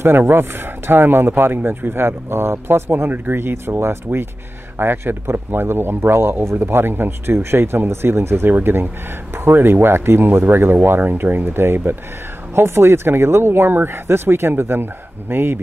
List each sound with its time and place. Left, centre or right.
0.2 s speech: right
8.5 s speech: right
12.5 s speech: right